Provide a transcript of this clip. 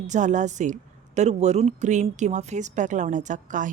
झाला असेल तर वरून क्रीम किंवा फेस पॅक लावण्याचा काही.